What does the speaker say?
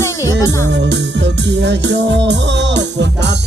Tej zaum tau kiag xyov puas kav.